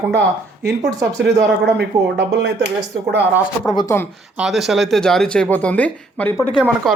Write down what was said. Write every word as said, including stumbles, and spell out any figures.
కాకుండా input subsidy ద్వారా కూడా మీకు డబ్బులను అయితే వేస్తూ కూడా రాష్ట్ర ప్రభుత్వం ఆదేశాలు అయితే జారీ చేయబోతోంది. మరి ఇప్పటికే మనకు.